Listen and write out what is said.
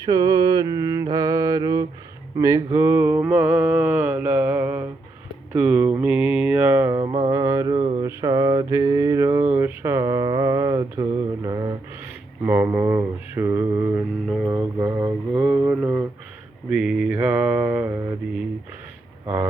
সন্ধ্যার মেঘমালা, তুমি আমার সাধের সাধনা, মম শূন্য গগন বিহারী।